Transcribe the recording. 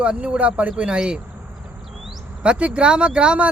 అన్నీ కూడా పడిపోయినాయి. ప్రతి గ్రామ.